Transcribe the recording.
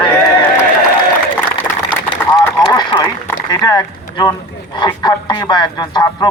আর অবশ্যই এটা একজন শিক্ষার্থী বা একজন ছাত্র।